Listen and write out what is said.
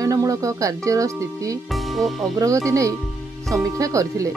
ଉନ୍ନୟନମୂଳକ କାର୍ଯ୍ୟର ସ୍ଥିତି ଓ ଅଗ୍ରଗତି ନେଇ ସମୀକ୍ଷା କରିଥିଲେ।